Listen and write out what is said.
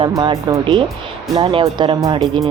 ಮಾಡಿ ನೋಡಿ, ನಾನು ಯಾವ ಥರ ಮಾಡಿದ್ದೀನಿ.